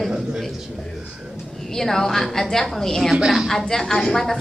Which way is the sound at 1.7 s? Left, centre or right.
Centre.